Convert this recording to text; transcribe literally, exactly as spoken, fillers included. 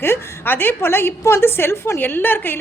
அதே போல் இப்போ வந்து செல்ஃபோன் எல்லார் கையிலையும்.